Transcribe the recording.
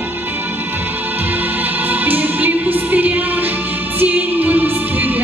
В пепле пустыря тень монастыря.